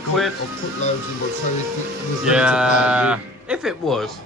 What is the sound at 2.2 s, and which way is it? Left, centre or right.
Speech, centre.